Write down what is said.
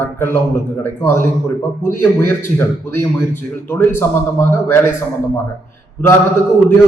நாட்கள்ல உங்களுக்கு கிடைக்கும். அதுலேயும் குறிப்பாக புதிய முயற்சிகள் தொழில் சம்பந்தமாக, வேலை சம்பந்தமாக. உதாரணத்துக்கு உத்தியோக